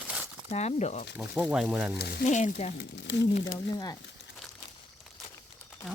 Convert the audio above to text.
สามดอก หม่องปกไว้มื้อนั้นมื้อนี้ แม่นจ้ะ นี่ นี่ดอกหนึ่งอ้าย เอา